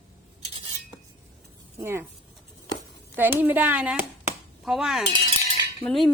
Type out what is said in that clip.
เนี่ย แต่อันนี่ไม่ได้นะ เพราะว่า มันไม่